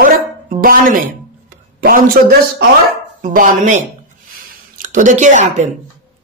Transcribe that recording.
और 92, 510 और 92। तो देखिए यहाँ पे।